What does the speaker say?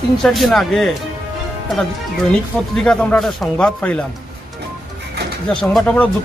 3-4 দিন আগে একটা দৈনিক পত্রিকাত আমরা একটা সংবাদ পাইলাম, যে সংবাদটা বড়।